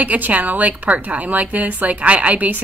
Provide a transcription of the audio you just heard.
Like a channel like part-time like this, like I basically